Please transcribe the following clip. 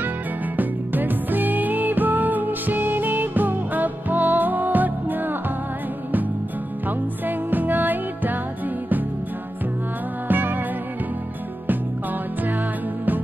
Kasi bung shani bung ahpawt nga ai, htawng seng mangai ta pyi du nga sai. Kaw jan mung